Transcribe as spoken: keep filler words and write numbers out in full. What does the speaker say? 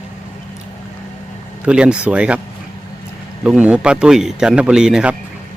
ทุเรียนสวยครับ ลุงหมูป้าตุ้ยจันทบุรีนะครับ